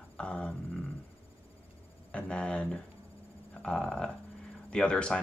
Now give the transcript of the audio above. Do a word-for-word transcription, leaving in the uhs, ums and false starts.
Um, and then uh, the other assignment.